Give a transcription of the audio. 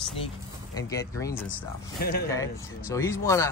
Sneak and get greens and stuff. Okay, so he's won